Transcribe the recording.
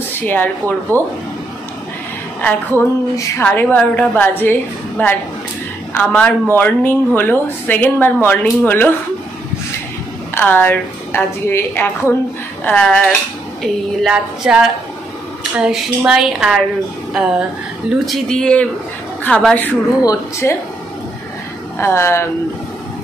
Share করব। এখন 12:30 বাজে, বাট আমার মর্নিং হলো, সেকেন্ড বার মর্নিং হলো। আর আজকে এখন এই লাচ্চা সিমাই আর লুচি দিয়ে খাবার শুরু হচ্ছে।